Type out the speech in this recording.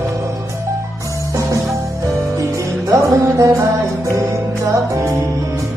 이미 너무 닮아있는 커피.